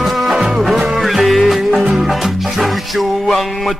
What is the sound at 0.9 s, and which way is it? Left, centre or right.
Music, centre.